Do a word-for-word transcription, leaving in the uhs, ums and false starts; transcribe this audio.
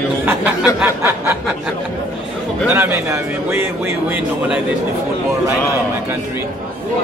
No, I mean, I mean, we, we, we normalize the football right now in my country.